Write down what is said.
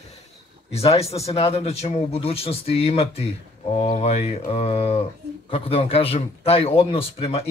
I zaista se nadam da ćemo u budućnosti imati, kako da vam kažem, taj odnos prema.